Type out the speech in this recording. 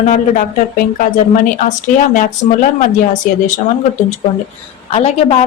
Doctor Penka Germany, Austria, Max Muller మధ్య Asia దేశం అని గుర్తుంచుకోండి. అలాగే.